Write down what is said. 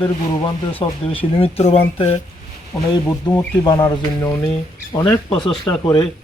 গুরু বান্তে শ্রদ্ধেয় শিলমিত্র বান্তে উনি এই বুদ্ধমূর্তি বানানোর জন্য উনি অনেক প্রচেষ্টা করে।